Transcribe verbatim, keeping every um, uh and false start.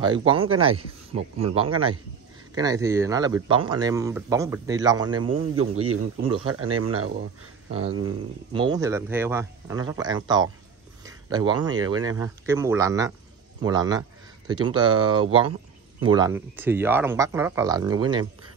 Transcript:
Phải quấn cái này, một mình quấn cái này. Cái này thì nó là bịt bóng, anh em bịt bóng, bịt ni lông, anh em muốn dùng cái gì cũng được hết, anh em nào à, muốn thì làm theo ha, nó rất là an toàn. Đây quấn này rồi anh em ha. Cái mùa lạnh á, mùa lạnh á thì chúng ta quấn, mùa lạnh thì gió đông bắc nó rất là lạnh nha quý anh em.